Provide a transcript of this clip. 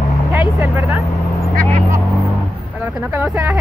Hazel, ¿verdad? Para los que no conocen a